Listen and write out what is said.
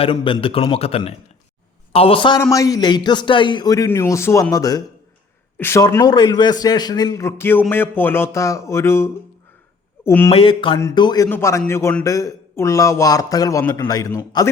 ബന്ധുക്കളുമൊക്കെ തന്നെ. അവസാനമായി ലേറ്റസ്റ്റായി ഒരു ന്യൂസ് വന്നത് ഷൊർണൂർ റെയിൽവേ സ്റ്റേഷനിൽ റുക്കിയ ഉമ്മയെ പോലോത്ത ഒരു ഉമ്മയെ കണ്ടു എന്ന് പറഞ്ഞുകൊണ്ട് ഉള്ള വാർത്തകൾ വന്നിട്ടുണ്ടായിരുന്നു.